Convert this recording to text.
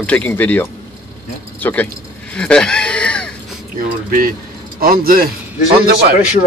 I'm taking video. Yeah. It's okay. You will be on the web.